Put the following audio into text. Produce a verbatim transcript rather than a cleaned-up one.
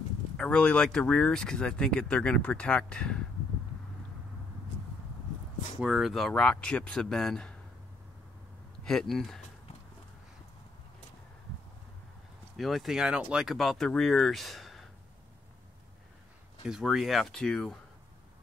I really like the rears because I think it, they're gonna protect where the rock chips have been hitting. The only thing I don't like about the rears is where you have to